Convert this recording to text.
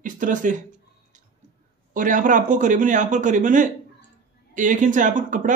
इस तरह से। और यहाँ पर आपको करीबन 1 इंच यहाँ पर कपड़ा।